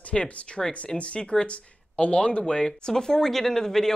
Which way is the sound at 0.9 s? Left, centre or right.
Left.